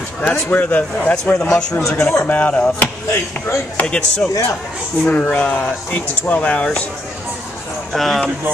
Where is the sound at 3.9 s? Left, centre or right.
Centre.